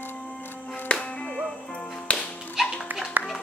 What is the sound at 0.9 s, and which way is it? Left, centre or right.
Music, left.